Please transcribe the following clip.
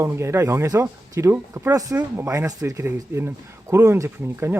게 아니라 0에서 D로, 그러니까 플러스 뭐 마이너스 이렇게 되어 있는 그런 제품이니까요.